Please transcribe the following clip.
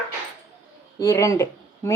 2.